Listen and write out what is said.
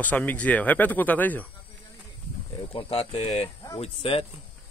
Nosso amigo Zé. Repete o contato aí, Zé. O contato é 87.